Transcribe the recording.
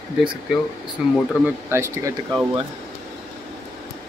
देख सकते हो इसमें मोटर में प्लास्टिक अटका हुआ है।